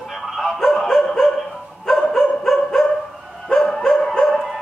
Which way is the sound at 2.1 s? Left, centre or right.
Centre.